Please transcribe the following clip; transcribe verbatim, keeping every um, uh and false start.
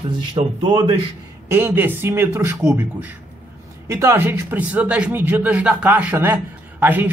Estão todas em decímetros cúbicos. Então a gente precisa das medidas da caixa, né? A gente